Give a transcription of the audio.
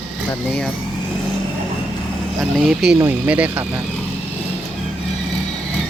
คันนี้ครับ อันนี้พี่หนุ่ยไม่ได้ขับนะ